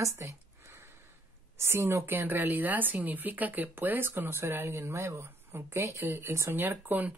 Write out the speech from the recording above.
Sino que en realidad significa que puedes conocer a alguien nuevo, ¿ok? El soñar con